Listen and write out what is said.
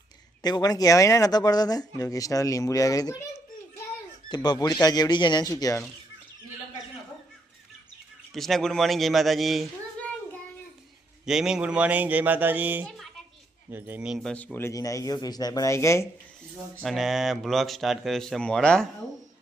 તે કોઈને કહેવાય ના નતો પડતો તે. જો કૃષ્ણ લીંબુ લેવા ગઈ હતી તે ભભૂડી તાર જેવડી છે ને, એને શું કહેવાનું? કૃષ્ણા, ગુડ મોર્નિંગ, જય માતાજી. જયમીન, ગુડ મોર્નિંગ, જય માતાજી. જો જયમીન પણ સ્કૂલે જઈને આવી ગયો, કૃષ્ણા પણ આવી ગઈ અને બ્લોગ સ્ટાર્ટ કર્યો છે મોડા.